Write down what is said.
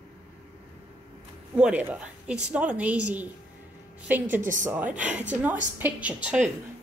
Whatever. It's not an easy thing to decide. It's a nice picture too.